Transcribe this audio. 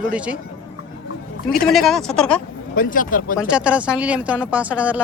जोडीचे. तुम्ही किती म्हणले का? 70 का? 75. 75,000 सांगलेली आहे मित्रांनो, 65,000ला.